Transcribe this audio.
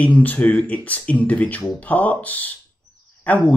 Into its individual parts, and we'll